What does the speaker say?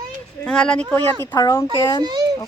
Nangala ni Kuya ti tarong ken.